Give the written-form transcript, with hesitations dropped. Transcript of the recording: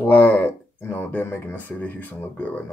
Glad, you know, they're making the city of Houston look good right now.